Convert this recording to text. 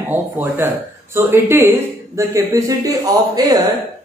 Of water. So it is the capacity of air.